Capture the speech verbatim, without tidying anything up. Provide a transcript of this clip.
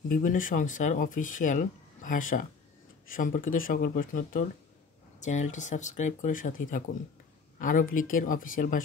বিভিন্ন সংস্থার অফিসিয়াল ভাষা সম্পর্কিত সকল প্রশ্নোত্তর চ্যানেলটি সাবস্ক্রাইব করে সাথেই থাকুন। আরব লীগের অফিসিয়াল ভাষা।